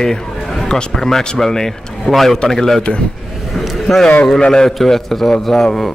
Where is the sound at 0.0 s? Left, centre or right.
Centre.